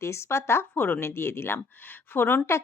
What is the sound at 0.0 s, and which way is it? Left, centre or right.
Speech, left.